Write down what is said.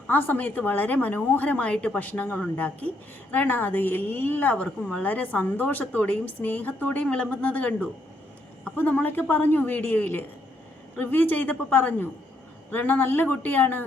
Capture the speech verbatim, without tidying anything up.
ആ സമയത്ത് വളരെ മനോഹരമായിട്ട് ഭക്ഷണങ്ങളുണ്ടാക്കി റണ അത് എല്ലാവർക്കും വളരെ സന്തോഷത്തോടെയും സ്നേഹത്തോടെയും വിളമ്പുന്നത് കണ്ടു. അപ്പോൾ നമ്മളൊക്കെ പറഞ്ഞു, വീഡിയോയിൽ റിവ്യൂ ചെയ്തപ്പോൾ പറഞ്ഞു, റണ നല്ല കുട്ടിയാണ്.